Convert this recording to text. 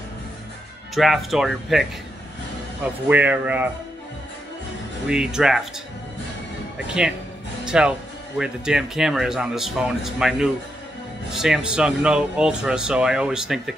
Draft order pick of where we draft. I can't tell where the damn camera is on this phone. It's my new Samsung Note Ultra, so I always think the